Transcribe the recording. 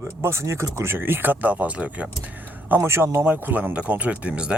Basınca 40 kuruş yakıyor. İki kat daha fazla yakıyor. Ama şu an normal kullanımda kontrol ettiğimizde.